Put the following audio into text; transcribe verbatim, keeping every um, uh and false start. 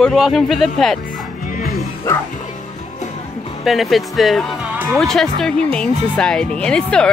Boardwalking for the pets. Benefits the Worcester Humane Society. And it's still